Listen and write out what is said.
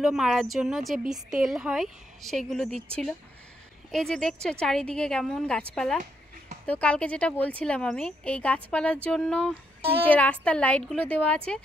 মারার জন্য যে বিষ তেল হয় সেগুলো দিচ্ছিল। এই যে দেখছো চারিদিকে কেমন গাছপালা। তো কালকে যেটা বলছিলাম আমি, এই গাছপালার জন্য যে রাস্তার লাইটগুলো দেওয়া আছে।